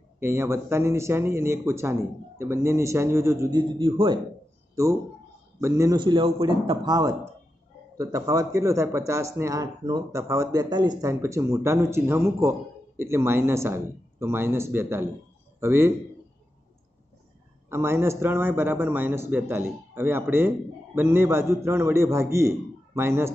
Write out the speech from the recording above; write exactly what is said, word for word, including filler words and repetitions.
કે અહીંયા વત્તાની નિશાની અને એક ઓછાની, તે બંને નિશાનીઓ જો જુદી જુદી હોય તો બંનેનું શું લેવું પડે? તફાવત. તો તફાવત કેટલો થાય? પચાસ ને આઠનો તફાવત બેતાલીસ થાય, પછી મોટાનું ચિહ્ન મૂકો એટલે માઇનસ આવે, તો માઇનસ બેતાલીસ. હવે આ માઇનસ ત્રણ વાય બરાબર માઇનસ બેતાલીસ. હવે આપણે બંને બાજુ ત્રણ વડે ભાગીએ, માઇનસ.